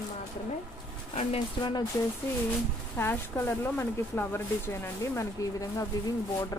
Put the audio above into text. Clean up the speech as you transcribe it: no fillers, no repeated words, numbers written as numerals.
మాత్రమే. And next one వచ్చేసి ash కలర్లో మనకి ఫ్లవర్ డిజైన్ అండి. మనకి ఈ విధంగా వివింగ్ బోర్డర్.